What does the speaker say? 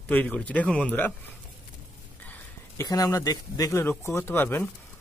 তৈরি করেছি। দেখুন বন্ধুরা, এখানে আমরা দেখলে লক্ষ্য করতে পারবেন।